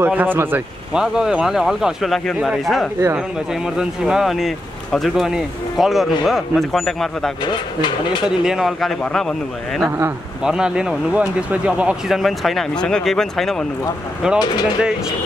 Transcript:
खासमा चाहिँ उहाँले हल्का हस्पिटल राखिरहनु भएको रहेछ, ल्याउनु भएछ इमर्जेन्सीमा। अनि हजुरको अनि कल गर्नुभयो, म चाहिँ कन्ट्याक्ट मार्फत आएको हो। अनि यसरी लिन हल्काले भर्ना भन्नुभयो होइन, भर्ना लिन भन्नुभयो। अनि त्यसपछि अब अक्सिजन पनि छैन हामीसँग, केही पनि छैन भन्नुभयो। एउटा अक्सिजन चाहिँ।